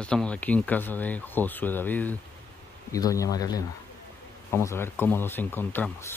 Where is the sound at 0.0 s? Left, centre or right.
Centre.